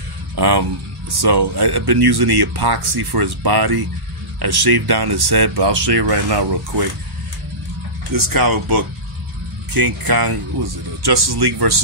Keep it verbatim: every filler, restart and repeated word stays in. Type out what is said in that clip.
Um, so I, I've been using the epoxy for his body. I shaved down his head, but I'll show you right now real quick. This comic book, King Kong, what was it? Justice League versus.